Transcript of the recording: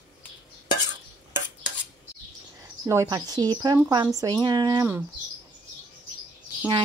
โรยผักชีเพิ่มความสวยงาม งาน